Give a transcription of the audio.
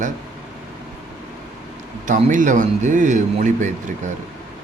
தமிழில் வந்து மொழிபெயர்த்திருக்காரு.